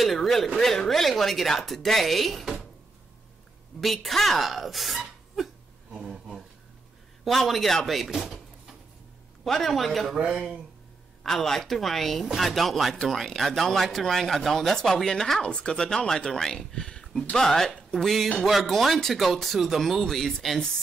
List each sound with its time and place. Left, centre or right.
0.0 s speech: centre
3.8 s speech: centre
5.9 s a sound: centre
7.2 s speech: centre
11.2 s speech: centre